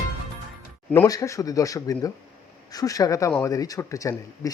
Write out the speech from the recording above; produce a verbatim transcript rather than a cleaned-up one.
নমস্কার সুধী দর্শকবৃন্দ, সুস্বাগতম আমাদের এই ছোট্ট চ্যানেল।